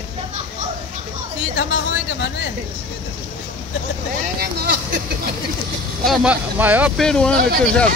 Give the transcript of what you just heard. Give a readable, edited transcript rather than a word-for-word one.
Sí, está más joven que Manuel. A maior peruana que eu já